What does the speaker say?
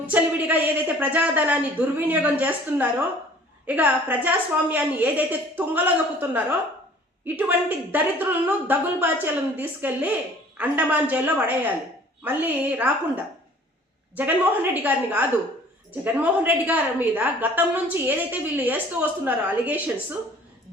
విచ్చలవిడిగా ఏదైతే ప్రజాధనాన్ని దుర్వినియోగం చేస్తున్నారో, ఇక ప్రజాస్వామ్యాన్ని ఏదైతే తుంగలో దొక్కుతున్నారో, ఇటువంటి దరిద్రులను దగులుబాచీలను తీసుకెళ్లి అండమాన్ జైల్లో పడేయాలి, మళ్ళీ రాకుండా. జగన్మోహన్ రెడ్డి గారిని కాదు, జగన్మోహన్ రెడ్డి గారి మీద గతం నుంచి ఏదైతే వీళ్ళు వేస్తూ వస్తున్నారో అలిగేషన్స్,